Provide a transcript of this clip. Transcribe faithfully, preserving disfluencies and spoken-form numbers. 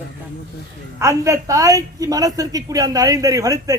அந்த தாய்க்கு மனசு இருக்கக்கூடிய அந்த ஐந்தறி வடித்த.